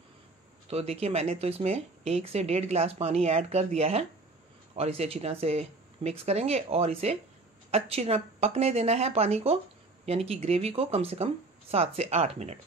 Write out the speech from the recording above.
तो देखिए मैंने तो इसमें 1 से 1.5 गिलास पानी ऐड कर दिया है और इसे अच्छी तरह से मिक्स करेंगे और इसे अच्छी तरह पकने देना है पानी को, यानी कि ग्रेवी को कम से कम 7 से 8 मिनट।